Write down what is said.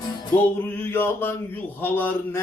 Doğruyu yalan yuhalar.